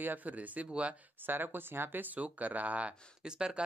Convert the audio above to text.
या फिर रिसीव हुआ, सारा कुछ यहाँ पे शो कर रहा है। इस प्रकार।